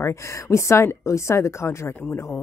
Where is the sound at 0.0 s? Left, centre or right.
Left.